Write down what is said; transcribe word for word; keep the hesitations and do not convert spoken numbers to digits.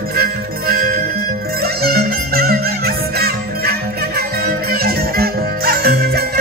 (no speech)